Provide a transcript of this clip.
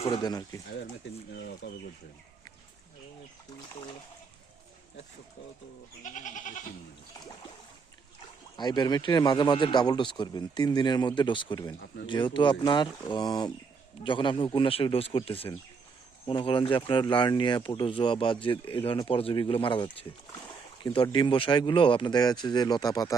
করে দেন আর কি। আইভারমেকটিন কবে করছেন? এক সপ্তাহ তো। আইভারমেকটিনের মাঝে মাঝে ডাবল ডোজ করবেন, 3 দিনের মধ্যে ডোজ করবেন। যেহেতু আপনার যখন আপনি উপন্যাসিক ডোজ করতেছেন, মনে করেন যে আপনার লার্নিয়া, প্রোটোজোয়া বা যে এই ধরনের পরজীবীগুলো মারা যাচ্ছে, কিন্তু আর ডিম্বশয়গুলো আপনার দেখা যাচ্ছে যে লতা পাতা।